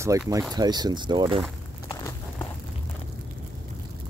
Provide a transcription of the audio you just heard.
Like Mike Tyson's daughter.